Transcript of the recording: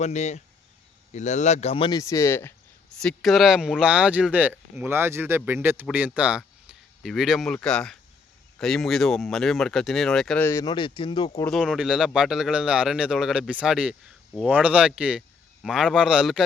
ಬನ್ನಿ, ಇಲ್ಲೆಲ್ಲ ಗಮನಿಸಿ, ಸಿಕ್ಕಿದ್ರೆ ಮುಲಾಜಿಲ್ದೆ ಮುಲಾಜಿಲ್ದೆ ಬೆಂಡೆತ್ಬಿಡಿ ಅಂತ ಈ ವಿಡಿಯೋ ಮೂಲಕ ಕೈ ಮುಗಿದು ಮನವಿ ಮಾಡ್ಕೊಳ್ತೀನಿ. ನೋಡಿ, ಯಾಕಂದರೆ ನೋಡಿ, ತಿಂದು ಕುಡಿದು ನೋಡಿ, ಇಲ್ಲೆಲ್ಲ ಬಾಟಲ್ಗಳೆಲ್ಲ ಅರಣ್ಯದೊಳಗಡೆ ಬಿಸಾಡಿ ಒಡೆದಾಕಿ ಮಾಡಬಾರ್ದು ಅಲ್ಕ.